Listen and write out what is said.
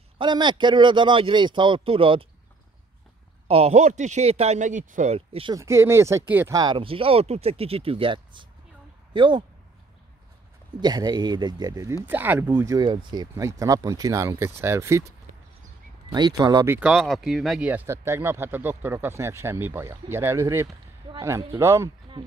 Hanem megkerülöd a nagy részt, ahol tudod. A Horthy sétány meg itt föl. És az mész egy két-három, és ahol tudsz, egy kicsit ügetsz. Jó? Gyere, édes, gyere, zárbúgy olyan szép. Na itt a napon csinálunk egy selfit. Na itt van Labika, aki megijesztett tegnap, hát a doktorok azt mondják, semmi baja. Gyere előrébb. Hát nem tudom.